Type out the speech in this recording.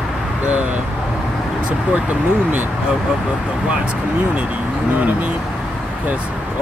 The movement of the Watts community, you know what I mean? Because